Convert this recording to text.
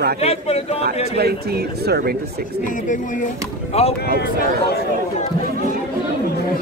Racket at 20 serving to 60. Out serve.